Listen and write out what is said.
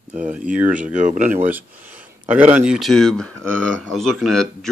years ago. But anyways, I got on YouTube. I was looking at